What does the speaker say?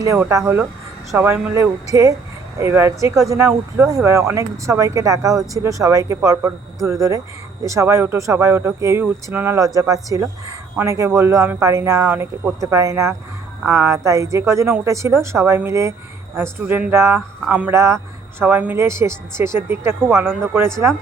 মিলে ওঠা হলো। সবাই মিলে উঠে এবার যে কজনা উঠলো, এবার অনেক সবাইকে ডাকা হচ্ছিলো, সবাইকে পরপর ধরে ধরে যে সবাই ওঠো, সবাই ওঠো, কেউই উঠছিল না, লজ্জা পাচ্ছিলো। অনেকে বললো আমি পারি না, অনেকে করতে পারি না। তাই যে কজনা উঠেছিল সবাই মিলে, স্টুডেন্টরা, আমরা সবাই মিলে শেষের দিকটা খুব আনন্দ করেছিলাম।